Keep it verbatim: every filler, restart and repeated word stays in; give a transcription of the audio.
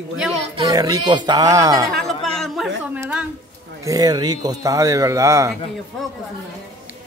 Qué rico está. Dejarlo para el almuerzo me dan. Qué rico está, de verdad. Es que yo puedo cocinar.